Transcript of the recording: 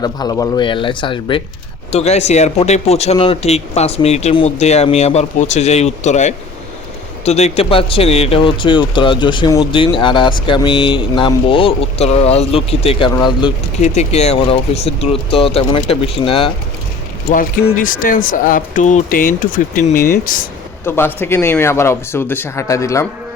ভালো ভালো এয়ারলাইন্স আসবে। তো গাইস, এয়ারপোর্টে পৌঁছানোর ঠিক 5 মিনিটের মধ্যে আমি আবার পৌঁছে যাই উত্তরায়। তো দেখতে পাচ্ছেন, এটা হচ্ছে উত্তরা জসিমউদ্দিন। আর আজকে আমি নামবো উত্তরা রাজলক্ষ্মীতে, কারণ রাজলক্ষ্মী থেকে আমার অফিসের দূরত্ব তেমন একটা বেশি না, walking distance up to 10 to 15 minutes. তো বাস থেকে নেমে আবার অফিসের উদ্দেশ্যে হাঁটা দিলাম।